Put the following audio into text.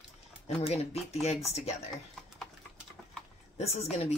And we're going to beat the eggs together. This is going to be